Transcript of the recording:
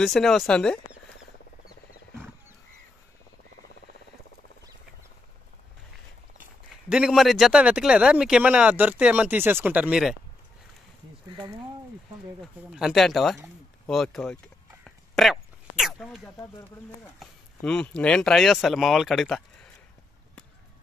తెలిసినే వస్తుంది. దీనికి మరి జత వెతకలేదా? మీకు ఏమైనా దొరికితే ఏమైనా తీసేసుకుంటారు మీరే? అంతే అంటావా? Okay okay. నేను ట్రై చేస్తాను, మా వాళ్ళకి అడుగుతా.